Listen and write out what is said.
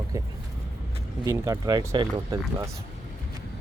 Okay, దీనికి అటు right సైడ్లో ఉంటుంది క్లాస్.